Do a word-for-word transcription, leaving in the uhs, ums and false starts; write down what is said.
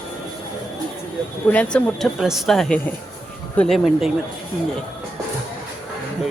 पुण्याचं मोठं प्रस्थ आहे हे फुले मंडईमध्ये म्हणजे.